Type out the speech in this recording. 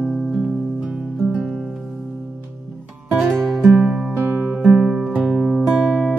(no speech)